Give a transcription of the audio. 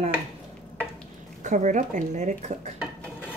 Cover it up and let it cook.